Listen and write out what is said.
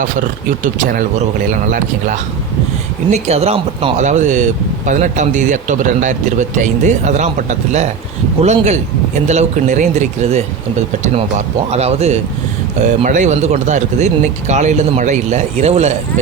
Offer YouTube channel உறவுகள் எல்லாம் நல்லா இருக்கீங்களா? இன்றைக்கி அதிராம்பட்டினம், அதாவது 18ஆம் தேதி அக்டோபர் 2025 அதிராம்பட்டினத்தில் குளங்கள் எந்தளவுக்கு நிறைந்திருக்கிறது என்பது பற்றி நம்ம பார்ப்போம். அதாவது மழை வந்து கொண்டு தான் இருக்குது. இன்றைக்கி காலையிலேருந்து மழை இல்லை. இரவில்